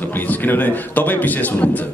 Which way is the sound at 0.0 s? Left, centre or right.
Left.